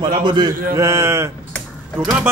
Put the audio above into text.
Man, that body. Yeah. You got.